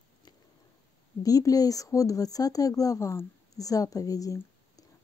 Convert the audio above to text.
Библия, Исход, 20 глава, заповеди.